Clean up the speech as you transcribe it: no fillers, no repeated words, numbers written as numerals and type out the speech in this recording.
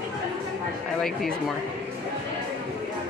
I like these more.